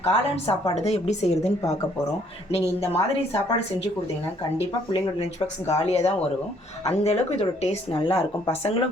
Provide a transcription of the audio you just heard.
காளான் சாப்பாடு தான் எப்படி செய்கிறதுன்னு பார்க்க போகிறோம். நீங்கள் இந்த மாதிரி சாப்பாடு செஞ்சு கொடுத்தீங்கன்னா கண்டிப்பாக பிள்ளைங்களோட லஞ்ச் பாக்ஸ் காலியாக தான் வரும். அந்தளவுக்கு இதோட டேஸ்ட் நல்லாயிருக்கும். பசங்களும்.